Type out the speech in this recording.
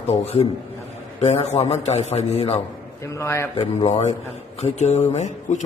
โตขึ้น เป็นไงความมั่นใจไฟต์นี้เรา เต็มร้อยครับ เต็มร้อย ครับ เคยเจอไหมคู่ช